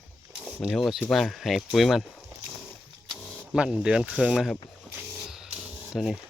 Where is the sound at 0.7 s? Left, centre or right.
Centre.